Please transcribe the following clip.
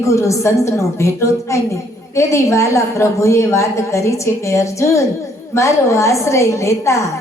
ગુરુ સંતનો ભેટો થાય ને તેથી વાલા પ્રભુએ વાત કરી છે કે અર્જુન, મારો આશ્રય લેતા.